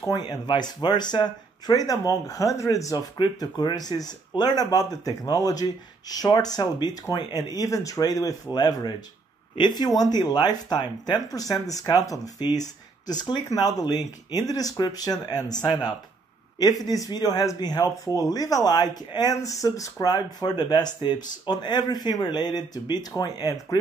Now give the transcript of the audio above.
And vice versa, trade among hundreds of cryptocurrencies, learn about the technology, short sell Bitcoin, and even trade with leverage. If you want a lifetime 10% discount on fees, just click now the link in the description and sign up. If this video has been helpful, leave a like and subscribe for the best tips on everything related to Bitcoin and crypto.